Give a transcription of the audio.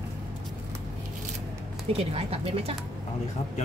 นี่เกเดี๋ยวไอ้ตัดเวทไหมจ๊ะ เอาเลยครับ